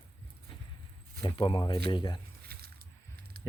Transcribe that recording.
Yan po mga kaibigan.